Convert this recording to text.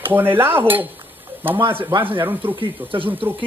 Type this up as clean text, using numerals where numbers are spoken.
Con el ajo, voy a enseñar un truquito. Este es un truquito.